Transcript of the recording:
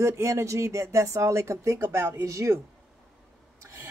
Good energy. That's all they can think about is you.